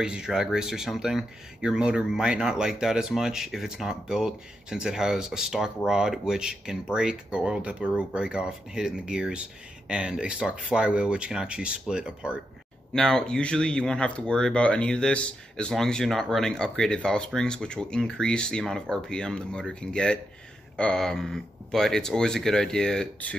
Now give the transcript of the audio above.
Crazy drag race or something, your motor might not like that as much if it's not built, since it has a stock rod which can break, the oil dipper will break off and hit it in the gears, and a stock flywheel which can actually split apart. Now, usually you won't have to worry about any of this as long as you're not running upgraded valve springs, which will increase the amount of RPM the motor can get. But it's always a good idea to